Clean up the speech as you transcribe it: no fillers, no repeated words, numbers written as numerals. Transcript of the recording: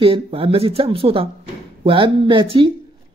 وعمتي التاء مبسوطة، وعمتي.